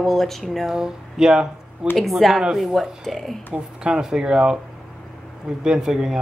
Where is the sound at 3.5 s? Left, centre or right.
Right.